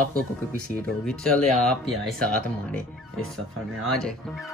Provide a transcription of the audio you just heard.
आप लोगों की भी सीट होगी। चले आप ही आए साथ हमारे इस सफ़र में, आ जाए।